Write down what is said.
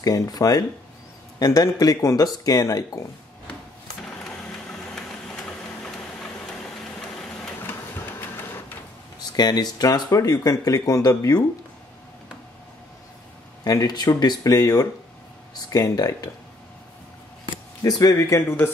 Scanned file and then click on the scan icon. Scan is transferred. You can click on the view and it should display your scanned item. This way we can do the